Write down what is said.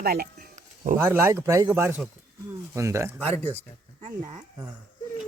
ಬಲೆ. ಬಾರಿ ಲಾಯ್ಕ್ ಫ್ರೈಗೆ ಬಾರಿ ಸೊಪ್ಪು. ಒಂದ. ಬಾರಿ ಟೇಸ್ಟ್. ಅಂದ. ಹಾಂ.